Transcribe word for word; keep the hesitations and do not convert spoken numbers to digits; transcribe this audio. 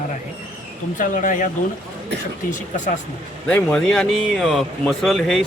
आहे. तुमचा लढा या दोन शक्तींशी कसा असणार? नाही, मनी आणि मसल हे.